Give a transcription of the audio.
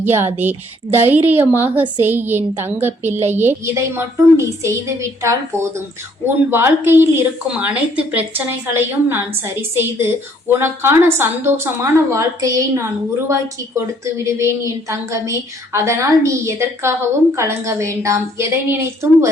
செய்யாதே, தைரியமாக செய் என் தங்க பிள்ளையே. இதை மட்டும் நீ செய்துவிட்டால் போதும். உன் வாழ்க்கையில் இருக்கும் அனைத்து பிரச்சனைகளையும் நான் சரி செய்து உனக்கான சந்தோஷமான வாழ்க்கையை நான் உருவாக்கி கொடுத்து விடுவேன் என் தங்கமே. அதனால் நீ எதற்காகவும் கலங்க வேண்டாம், எதை நினைத்தும்.